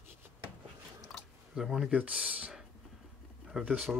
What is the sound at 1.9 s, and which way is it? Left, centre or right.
Speech, centre.